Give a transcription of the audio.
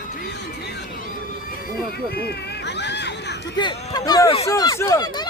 그래, 슛, 슛!